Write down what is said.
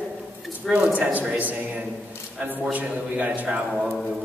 It's real intense racing, and unfortunately we got to travel all over the